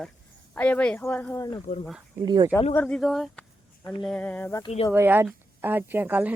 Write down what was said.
આજે ભાઈ સવાર સવારના પોરમાં વિડીયો ચાલુ કરી દીધો હોય. અને બાકી જો ભાઈ આજ ક્યાં કાલે.